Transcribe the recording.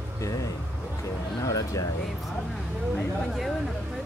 Okay, nawe urabyaye? Mfite umwana, ariko njyewe na papa we.